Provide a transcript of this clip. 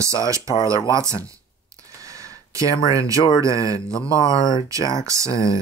Massage Parlor, Watson. Cameron Jordan, Lamar Jackson.